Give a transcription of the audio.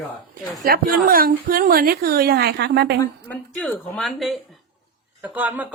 แล้วพื้นเมือง พื้นเมืองนี่คือยังไงคะ มันเป็น มันจื้อของมันนี่ แต่ก่อนเมื่อ